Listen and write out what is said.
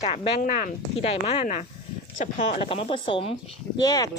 กะแบ่งน้ำที่ได้มานั่นน่ะ เฉพาะแล้วก็มาผสมแยก